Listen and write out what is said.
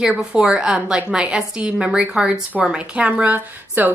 Here before, like my SD memory cards for my camera. So